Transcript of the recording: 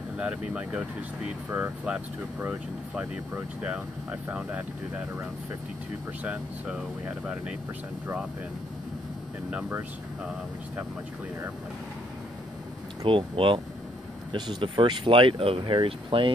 And that'd be my go-to speed for flaps to approach and to fly the approach down. I found I had to do that around 52%, so we had about an 8% drop in numbers. We just have a much cleaner airplane. Cool. Well, this is the first flight of Harry's plane.